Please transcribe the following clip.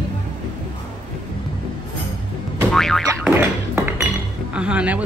Uh-huh, that was.